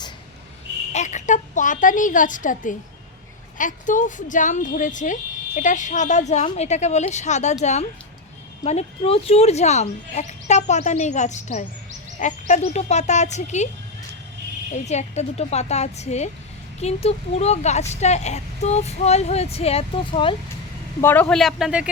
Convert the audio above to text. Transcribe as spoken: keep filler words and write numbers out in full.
একটা পাতা নেই গাছটাতে, এত জাম ধরেছে। এটা সাদা জাম, এটাকে বলে সাদা জাম, মানে প্রচুর জাম, একটা পাতা নেই গাছটায়। একটা দুটো পাতা আছে কি, এই যে একটা দুটো পাতা আছে, কিন্তু পুরো গাছটা এত ফল হয়েছে, এত ফল। বড় হলে আপনাদেরকে।